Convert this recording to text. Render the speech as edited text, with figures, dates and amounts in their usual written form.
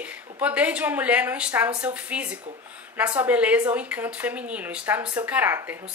O poder de uma mulher não está no seu físico, na sua beleza ou encanto feminino, está no seu caráter, no